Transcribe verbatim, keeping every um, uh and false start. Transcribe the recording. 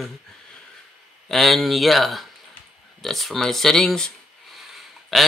And yeah, that's for my settings. And